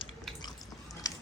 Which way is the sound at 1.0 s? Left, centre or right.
Centre.